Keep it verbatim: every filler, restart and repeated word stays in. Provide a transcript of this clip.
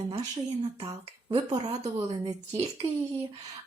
Нашої Наталки. Ви порадували не тільки її,